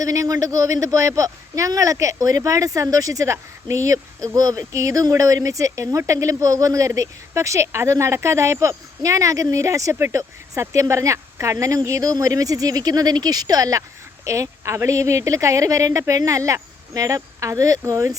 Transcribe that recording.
ഗീതുവിനെയും കൊണ്ട് ഗോവിന്ദ് പോയപ്പോൾ ഞങ്ങളൊക്കെ ഒരുപാട് സന്തോഷിച്ചതാ. നീയും ഗീതും കൂടെ ഒരുമിച്ച് എങ്ങോട്ടെങ്കിലും പോകുമെന്ന് കരുതി. പക്ഷേ അത് നടക്കാതായപ്പോൾ ഞാനാകെ നിരാശപ്പെട്ടു. സത്യം പറഞ്ഞാൽ കണ്ണനും ഗീതുവും ഒരുമിച്ച് ജീവിക്കുന്നത് എനിക്കിഷ്ടമല്ല. അവൾ ഈ വീട്ടിൽ കയറി വരേണ്ട പെണ്ണല്ല മേഡം. അത് ഗോവിന്ദ്.